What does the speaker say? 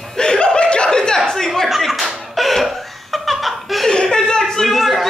Oh my god, it's actually working! It's actually working!